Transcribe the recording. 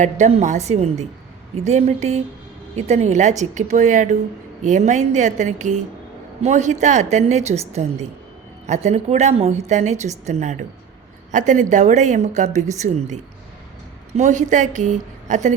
గడ్డం మాసి ఉంది. ఇదేమిటి ఇతను ఇలా చిక్కిపోయాడు? ఏమైంది అతనికి? మోహిత అతన్నే చూస్తోంది. అతను కూడా మోహితానే చూస్తున్నాడు. అతని దవడ ఎముక బిగుసి ఉంది. మోహితాకి అతని